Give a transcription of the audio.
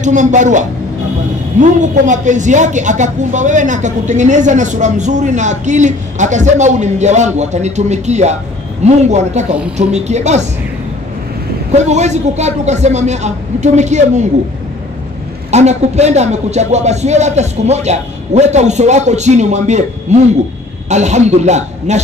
Tuma barua. Mungu kwa mapenzi yake akakuumba wewe na akakutengeneza na sura mzuri na akili, akasema huu ni mja wangu atanitumikia. Mungu anataka umtumikie basi. Kwa hivyo huwezi kukaa tu ukasema mtumikie Mungu. Anakupenda, amekuchagua. Basi wewe hata siku moja weka uso wako chini umwambie Mungu, alhamdulillah na.